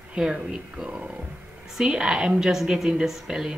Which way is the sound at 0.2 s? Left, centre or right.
Centre.